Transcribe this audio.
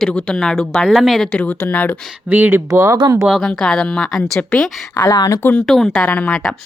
తిరుగుతున్నాడు, బళ్ళ మీద తిరుగుతున్నాడు, వీడి భోగం భోగం కాదమ్మా అని చెప్పి అలా అనుకుంటూ ఉంటారనమాట.